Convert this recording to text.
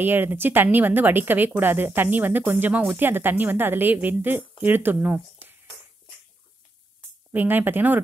இருந்துச்சு. தண்ணி வந்து வடிக்கவே கூடாது. தண்ணி வந்து கொஞ்சமாக ஊற்றி அந்த தண்ணி வந்து அதிலே வெந்து இழுத்துடணும். வெங்காயம் பார்த்திங்கன்னா ஒரு